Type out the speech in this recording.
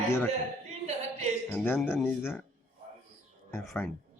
দিয়ে রাখেন। দেন দেন, নিচ দেন। হ্যাঁ, ফাইন।